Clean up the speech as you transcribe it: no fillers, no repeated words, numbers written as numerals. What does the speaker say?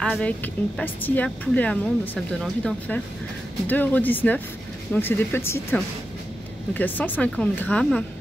Avec une pastilla poulet amande, ça me donne envie d'en faire. 2,19 €. Donc c'est des petites. Donc il y a 150 grammes.